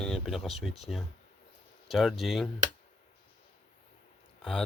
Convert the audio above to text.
Yung pinaka-switch niya. Charging. At